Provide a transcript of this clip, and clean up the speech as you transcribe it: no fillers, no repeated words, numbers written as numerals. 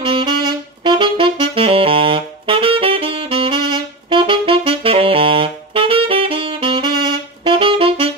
(no speech)